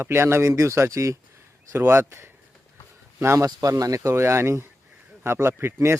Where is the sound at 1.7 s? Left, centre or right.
Right.